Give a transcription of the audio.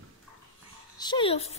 Show your.